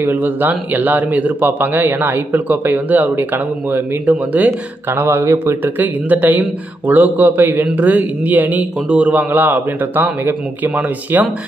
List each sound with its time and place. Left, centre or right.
0.0 s a man's voice: right
4.5 s a man's voice: right